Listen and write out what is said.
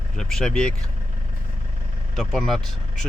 Że przebieg to ponad